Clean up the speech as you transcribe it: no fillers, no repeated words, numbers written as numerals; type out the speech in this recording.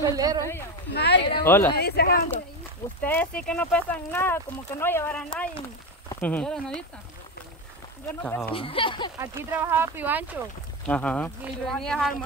Mario, Hola. Me dice Jando, ustedes sí que no pesan nada, como que no llevarán a nadie. Yo no peso nada. Aquí trabajaba Pivancho. Ajá. Y venía.